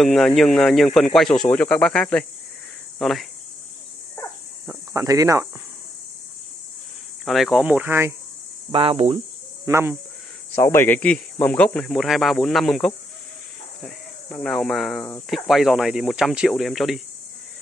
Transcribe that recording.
Nhường phần quay xổ số cho các bác khác đây. Giò này. Các bạn thấy thế nào ạ? Giò này có 1 2 3 4 5 6 7 cái ki mầm gốc này, 1 2 3 4 5 mầm gốc. Đấy, bác nào mà thích quay giò này thì 100 triệu để em cho đi.